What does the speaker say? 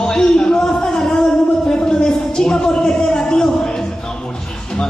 Y no has agarrado el número de teléfono de esa chica porque te batió. Veces, no, muchísimas.